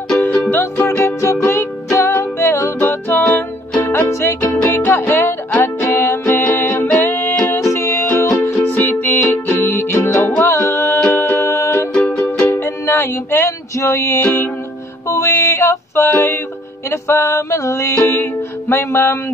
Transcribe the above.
Don't forget to click the bell button. I'm taking BCAEd at MMSU CTE in Laoag. And I am enjoying. We are five in a family. My mom,